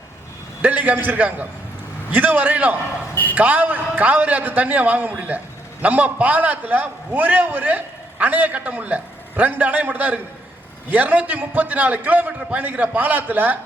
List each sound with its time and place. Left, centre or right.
0.6 s a man's voice: right